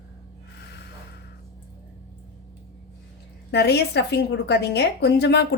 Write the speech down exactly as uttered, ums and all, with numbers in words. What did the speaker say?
நிறைய ஸ்டஃபிங் கொடுக்காதீங்க, கொஞ்சமாக.